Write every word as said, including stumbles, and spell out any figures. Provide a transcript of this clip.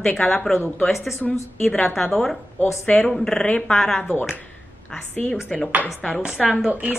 De cada producto. Este es un hidratador o serum reparador. Así usted lo puede estar usando y